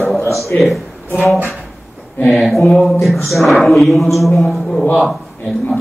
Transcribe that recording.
を渡して、このテクスチャのこの色の情報のところは、まあ、